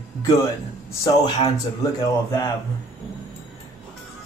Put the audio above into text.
Good. So handsome. Look at all of them.